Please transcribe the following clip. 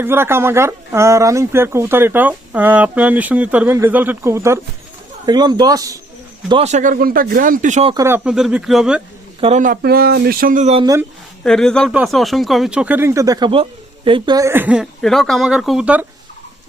একজোড়া কামাগার running pair কবুতর, এটাও আপনারা নিঃসন্দেহে নিতে পারবেন, রেজাল্টেড কবুতর। এগুলো 10-11 ঘন্টা গ্যারান্টি সহকারে আপনাদের বিক্রি হবে, কারণ আপনারা নিঃসন্দেহে জানেন এর রেজাল্টও আছে অসংখ্য। আমি চোখের রিংটা দেখাবো। এটাও কামাগার কবুতর।